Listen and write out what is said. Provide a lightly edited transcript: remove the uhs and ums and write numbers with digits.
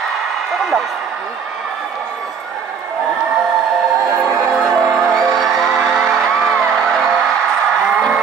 조금 더.